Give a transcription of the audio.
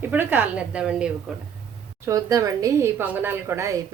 ఇప్పుడు కాలనిద్దామండి ఇవి కూడా. చూద్దామండి, ఈ పొంగనాలు కూడా అయిపోయి.